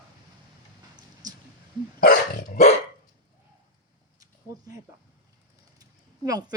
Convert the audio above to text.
โคตรแซ่บอะ อย่าง